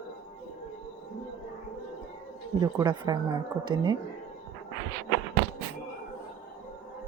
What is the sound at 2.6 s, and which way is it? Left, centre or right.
A woman's voice, centre.